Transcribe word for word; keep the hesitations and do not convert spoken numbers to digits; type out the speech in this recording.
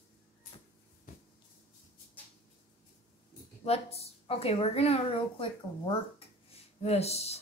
Let's, okay, we're gonna real quick work this.